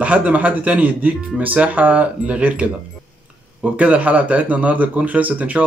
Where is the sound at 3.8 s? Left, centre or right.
Right.